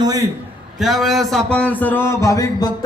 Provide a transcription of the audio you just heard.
होईल त्यावेळेस आपण सर्व भाविक भक्त.